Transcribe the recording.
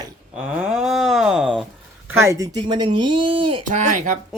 อ๋อไข่จริง ๆ มันอย่างนี้ ใช่ครับ